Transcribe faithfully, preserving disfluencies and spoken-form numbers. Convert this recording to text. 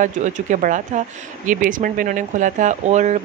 जो चूँकि बड़ा था, ये बेसमेंट में इन्होंने खोला था और।